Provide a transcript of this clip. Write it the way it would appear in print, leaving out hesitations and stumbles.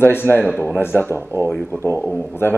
在しないのと同じだということもございま。